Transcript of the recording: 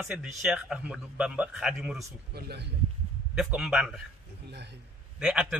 De Cheikh Ahmadou Bamba Khadimu Rasul def ko mbànd day attan.